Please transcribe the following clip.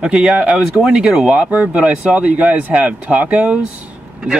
Okay, yeah, I was going to get a Whopper, but I saw that you guys have tacos.